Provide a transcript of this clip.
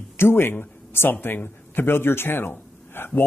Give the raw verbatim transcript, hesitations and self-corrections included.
Doing something to build your channel.